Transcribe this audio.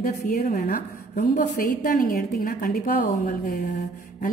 ஃபியரும் வேணாம். ரொம்ப ஃபெய்த்தாக நீங்கள் எடுத்தீங்கன்னா கண்டிப்பாக உங்களுக்கு நல்ல.